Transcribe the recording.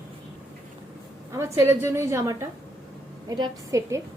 আমার ছেলের জন্যই জামাটা, এটা একটা সেটের।